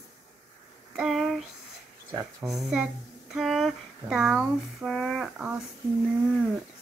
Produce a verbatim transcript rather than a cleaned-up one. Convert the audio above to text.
Settle Settle down for a snooze.